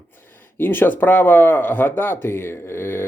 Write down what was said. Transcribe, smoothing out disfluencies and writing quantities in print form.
Інша справа гадати.